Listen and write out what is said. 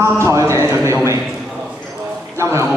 參賽者準備好未？音響。